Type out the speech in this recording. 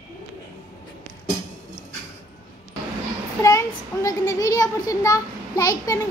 Friends, உங்களுக்கு இந்த video பிடிச்சிருந்தா லைக் பண்ணுங்க.